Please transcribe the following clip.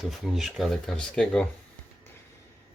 Mniszka lekarskiego.